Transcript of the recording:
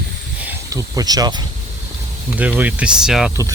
Тут почав дивитися, тут.